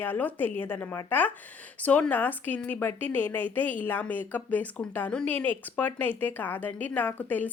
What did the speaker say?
తెలియదనమాట. So నా స్కిన్ని బట్టి నేనైతే ఇలా మేకప్ వేసుకుంటాను. నేను ఎక్స్పర్ట్ని అయితే కాదండి, నాకు తెలిసి.